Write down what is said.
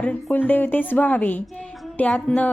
कुलदेवतेस व्हावे. त्यात न.